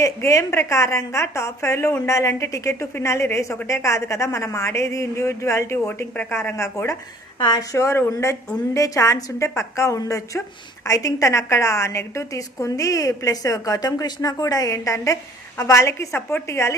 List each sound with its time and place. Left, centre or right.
0.0 s a woman's voice: left
6.6 s a woman's voice: left
7.3 s a woman's voice: left